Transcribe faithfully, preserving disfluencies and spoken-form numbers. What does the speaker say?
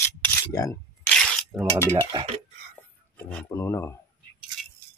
Yan. Ito naman kabila. Ito naman puno na oh.